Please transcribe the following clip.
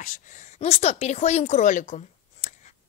Ну что, переходим к ролику.